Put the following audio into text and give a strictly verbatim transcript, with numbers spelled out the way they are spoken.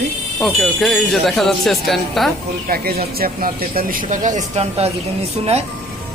ওকে ওকে, এই যে দেখা যাচ্ছে স্ট্যান্ডটা। ফুল প্যাকেজ হচ্ছে আপনার তেতাল্লিশশো টাকা। স্ট্যান্ডটা যদি নিচু নেয়।